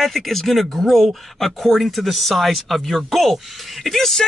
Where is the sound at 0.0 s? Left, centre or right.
Centre.